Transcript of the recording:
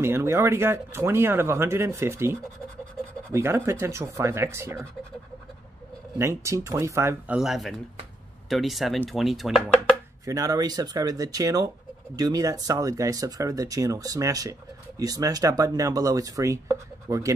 Man, we already got 20 out of 150. We got a potential 5x here. 19, 25, 11, 37, 20, 21. If you're not already subscribed to the channel, do me that solid, guys. Subscribe to the channel. Smash it. You smash that button down below. It's free. We're getting